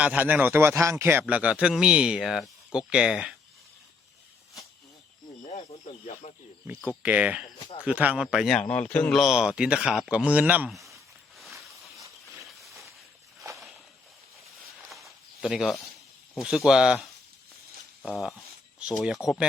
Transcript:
อาถรรพ์อย่างดอกแต่ว่าทางแคบแล้วก็เทิงมีกกแก่ นี่แม่คนต้องเหยียบมาที่ มีกกแก่คือทางมันไปยากเนาะเทิงล้อตีนตะขาบกับมือน้ำ ตอนนี้ก็ รู้สึกว่า โซอยากครบแน่